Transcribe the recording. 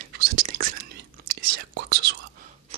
Je vous souhaite une excellente nuit et s'il y a quoi que ce soit, vous